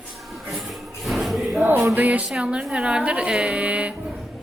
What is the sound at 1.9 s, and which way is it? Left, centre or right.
A woman's voice, right.